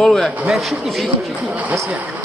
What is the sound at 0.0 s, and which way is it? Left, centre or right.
Speech, centre.